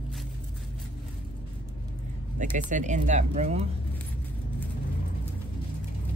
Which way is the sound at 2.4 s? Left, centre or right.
Right.